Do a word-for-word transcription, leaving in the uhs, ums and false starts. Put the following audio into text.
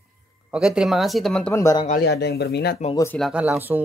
Oke, terima kasih teman-teman. Barangkali ada yang berminat, monggo silakan langsung.